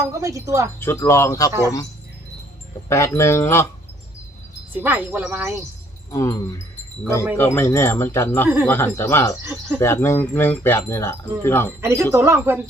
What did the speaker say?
ก็ไม่กี่ตัว ชุดรองครับผม 81เนาะ สีมาอีกวันละไม้ อืม ก็ไม่ ก็ไม่แน่เหมือนกันเนาะว่าหันแต่ว่า8118นี่แหละพี่น้อง อันนี้คือตัวรองเพิ่น